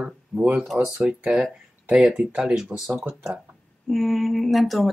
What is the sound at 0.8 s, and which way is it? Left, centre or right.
Speech, centre.